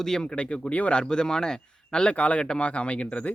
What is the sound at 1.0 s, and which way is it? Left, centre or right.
Speech, centre.